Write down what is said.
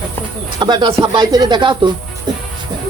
আবার একটা সাপ বাই করে দেখাও তো।